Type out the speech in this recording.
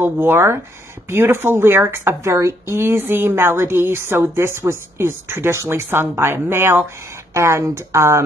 War. Beautiful lyrics, a very easy melody. So this is traditionally sung by a male, and